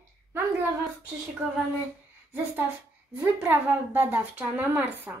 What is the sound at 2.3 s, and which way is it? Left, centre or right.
A woman's voice, right.